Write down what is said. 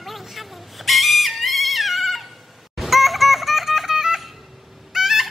We're in heaven.